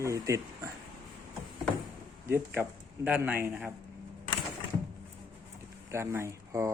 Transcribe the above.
ที่ติด ยึดกับด้านในนะครับ ด้านในพอ